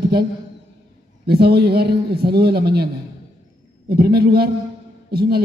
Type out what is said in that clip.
Hospital, les hago llegar el saludo de la mañana. En primer lugar, es una